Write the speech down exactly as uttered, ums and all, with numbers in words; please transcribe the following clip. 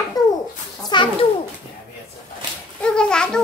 Satu. Satu. Itu satu.